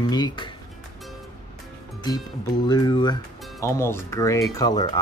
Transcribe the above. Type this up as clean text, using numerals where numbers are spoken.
Unique deep blue, almost gray color.